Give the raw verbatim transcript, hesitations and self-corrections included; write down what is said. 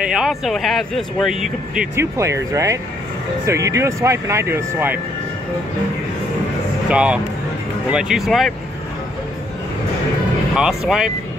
It also has this where you can do two players, right? So you do a swipe and I do a swipe. So we'll let you swipe. I'll swipe.